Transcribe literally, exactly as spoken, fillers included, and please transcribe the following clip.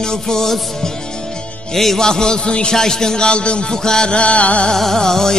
Nüfus. Eyvah olsun şaştın kaldım fukara. Oy.